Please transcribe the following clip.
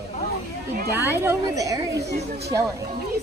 The dad over there is just chilling.